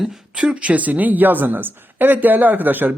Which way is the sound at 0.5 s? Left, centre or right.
Right.